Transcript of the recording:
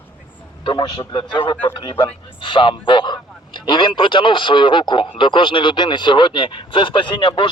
Тому що для цього потрібен сам Бог. І він протягнув свою руку до кожної людини сьогодні. Це спасіння Боже.